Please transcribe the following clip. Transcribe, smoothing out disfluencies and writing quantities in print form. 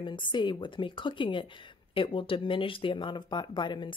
C. With me cooking it, it will diminish the amount of vitamin